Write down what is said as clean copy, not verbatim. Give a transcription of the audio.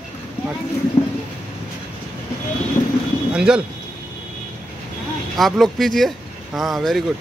अंजल आप लोग पीजिए। हाँ, वेरी गुड।